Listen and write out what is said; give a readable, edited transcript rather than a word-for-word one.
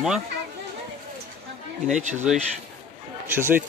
Инаи чизои.